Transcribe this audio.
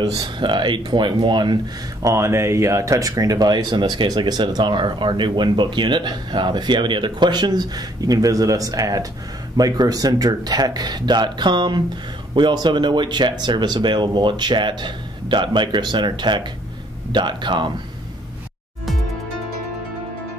8.1 on a touchscreen device. In this case, like I said, it's on our new WinBook unit. If you have any other questions, you can visit us at microcentertech.com. We also have a no-wait chat service available at chat.microcentertech.com.